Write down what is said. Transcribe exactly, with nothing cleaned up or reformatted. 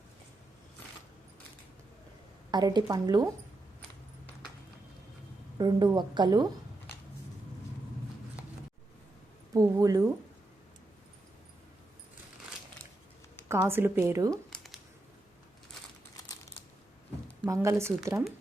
అరటి పండ్లు, రెండు వక్కలు, పువ్వులు, కాసులు పేరు, మంగళసూత్రం.